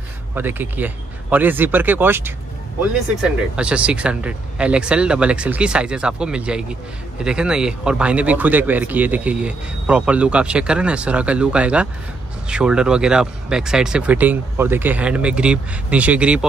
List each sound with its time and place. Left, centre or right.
0.3 s speech: centre